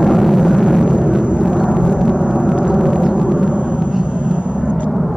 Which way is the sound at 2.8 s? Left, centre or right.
Centre.